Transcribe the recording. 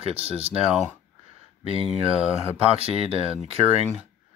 It is now being epoxied and curing.